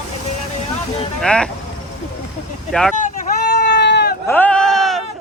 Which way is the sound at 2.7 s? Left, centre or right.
Centre.